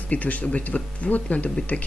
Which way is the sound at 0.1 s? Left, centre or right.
Left.